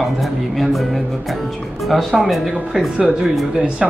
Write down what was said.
在里面的那个感觉。然后上面这个配色就有点像。